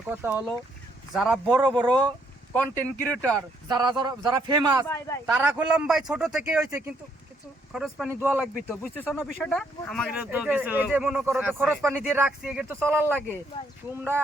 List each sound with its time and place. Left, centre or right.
0.1 s a man's voice: centre
1.5 s a man's voice: centre
3.2 s speech: centre
3.7 s a man's voice: centre
4.9 s speech: centre
5.2 s speech: centre
8.6 s speech: centre